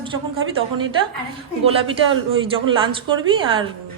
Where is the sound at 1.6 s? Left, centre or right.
Centre.